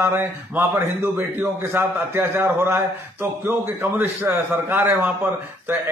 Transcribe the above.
रहे हैं, वहां पर हिंदू बेटियों के साथ अत्याचार हो रहा है। तो क्योंकि कम्युनिस्ट सरकार है वहां पर, तो।